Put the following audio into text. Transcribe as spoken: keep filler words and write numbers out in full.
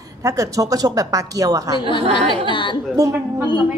ถ้าเกิดชกก็ชกแบบปาเกียวอะค่ะ หนึ่งวันพันเหตุการณ์ บุ้ม มันจะไม่